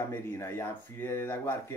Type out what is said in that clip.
Camerina, gli infilate da qualche